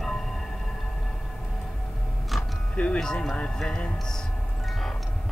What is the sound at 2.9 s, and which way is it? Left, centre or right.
Speech, centre.